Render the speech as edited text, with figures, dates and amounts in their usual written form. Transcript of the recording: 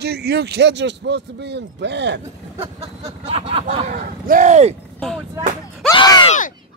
You kids are supposed to be in bed. Hey! Oh, it's not. Ah!